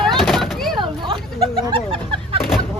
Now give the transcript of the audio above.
কি হ'ল?